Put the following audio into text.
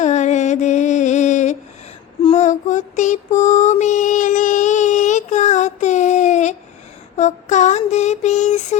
மூக்குத்தி பூ மேலே காத்து உக்காந்து பேசு.